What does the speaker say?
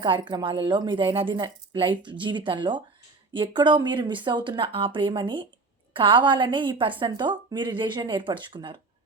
కార్యక్రమాలలో, మీ దైనందిన లైఫ్ జీవితంలో ఎక్కడో మీరు మిస్ అవుతున్న ఆ ప్రేమని కావాలనే ఈ పర్సన్తో మీరు రిలేషన్ ఏర్పరచుకున్నారు.